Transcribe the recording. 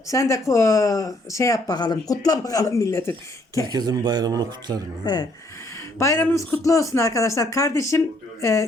Sen de şey yap bakalım, kutla bakalım milletin. Herkesin bayramını kutlarım. Evet. Bayramınız kutlu olsun arkadaşlar. Kardeşim.